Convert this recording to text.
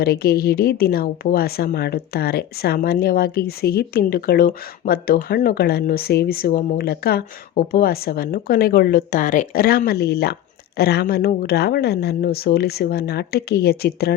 ಇಡೀ ದಿನ ಉಪವಾಸ ಮಾಡುತ್ತಾರೆ. ಸಾಮಾನ್ಯವಾಗಿ ಸಿಹಿ ತಿಂಡಿಗಳು ಮತ್ತು ಹಣ್ಣುಗಳನ್ನು ಸೇವಿಸುವ ಮೂಲಕ ಉಪವಾಸವನ್ನು ಕೊನೆಗೊಳ್ಳುತ್ತಾರೆ. ರಾಮಲೀಲಾ. ರಾಮನು ರಾವಣನನ್ನು ಸೋಲಿಸುವ ನಾಟಕೀಯ ಚಿತ್ರಣ.